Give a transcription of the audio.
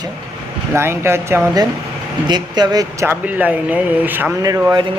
লাইনটা হচ্ছে আমাদের দেখতে হবে চাবির লাইনে, এই সামনের ওয়ারিংয়ে।